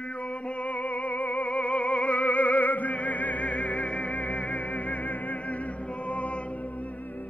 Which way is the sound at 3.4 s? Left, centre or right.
Left.